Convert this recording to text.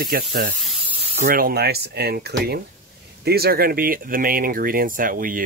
To get the griddle nice and clean. These are going to be the main ingredients that we